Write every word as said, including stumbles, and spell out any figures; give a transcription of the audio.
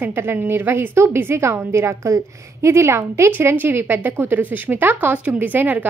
సెంటర్లను నిర్వహిస్తూ బిజీగా ఉంది రకుల్. ఇదిలా ఉంటే చిరంజీవి పెద్ద కూతురు సుష్మిత కాస్ట్యూమ్ డిజైనర్గా.